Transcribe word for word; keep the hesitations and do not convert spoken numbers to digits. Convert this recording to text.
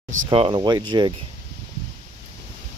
It's caught on a white jig.